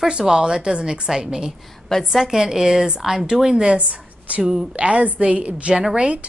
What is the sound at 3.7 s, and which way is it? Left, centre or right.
Speech, right.